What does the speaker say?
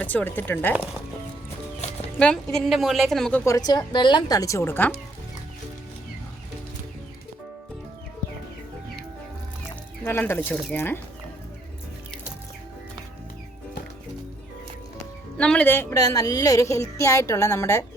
നിറച്ച് കൊടുത്തിട്ടുണ്ട്. അപ്പം ഇതിന്റെ മുകളിലേക്ക് നമുക്ക് കുറച്ച് വെള്ളം തളിച്ചു കൊടുക്കാം. വെള്ളം തളിച്ചു കൊടുക്കുകയാണ്. നമ്മളിത് ഇവിടെ നല്ലൊരു ഹെൽത്തി ആയിട്ടുള്ള നമ്മുടെ